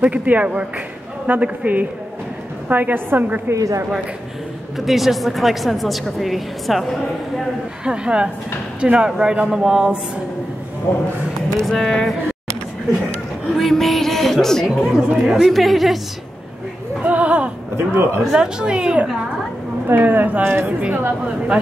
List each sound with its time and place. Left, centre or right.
0.0 s a woman's voice: right
3.5 s a woman's voice: right
4.7 s a woman's voice: centre
7.8 s speech: centre
10.9 s speech: left
11.6 s speech: centre
13.6 s a woman's voice: centre
14.9 s speech: centre
15.4 s a woman's voice: centre
17.0 s a sound: right
17.7 s a man's voice: right
18.3 s speech: centre
19.9 s a woman's voice: right